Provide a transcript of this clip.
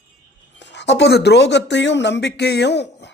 அப்போ அந்த துரோகத்தையும் நம்பிக்கையும்.